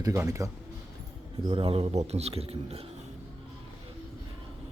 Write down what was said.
ഇത് കാണിക്കാം. ഇതുവരെ ആളുകൾ പുറത്ത് നിസ്കരിക്കുന്നുണ്ട്.